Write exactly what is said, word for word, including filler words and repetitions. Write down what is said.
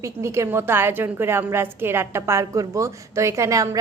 পিকনিকের মতো আয়োজন করে আমরা আজকে রাতটা পার করব। তো এখানে আমরা।